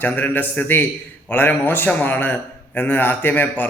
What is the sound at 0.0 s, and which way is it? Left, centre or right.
A man's voice, left.